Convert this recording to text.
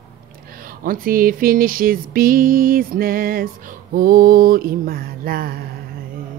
Until he finishes business, oh, in my life.